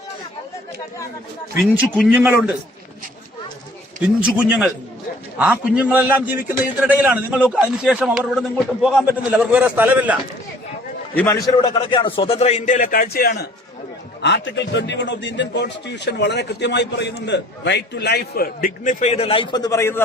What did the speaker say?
പിഞ്ചു കുഞ്ഞുങ്ങളുണ്ട്, പിഞ്ചു കുഞ്ഞുങ്ങൾ. ആ കുഞ്ഞുങ്ങളെല്ലാം ജീവിക്കുന്ന ഇതിനിടയിലാണ്. നിങ്ങൾ നോക്കുക, അതിനുശേഷം അവർ ഇവിടെ നിന്ന് ഇങ്ങോട്ടും പോകാൻ പറ്റുന്നില്ല, അവർക്ക് വേറെ സ്ഥലമില്ല. ഈ മനുഷ്യരിവിടെ കിടക്കുകയാണ്. സ്വതന്ത്ര ഇന്ത്യയിലെ കാഴ്ചയാണ്. Article 21 of the Indian Constitution വളരെ കൃത്യമായി പറയുന്നുണ്ട്, right to life, dignified life എന്ന് പറയുന്നത്.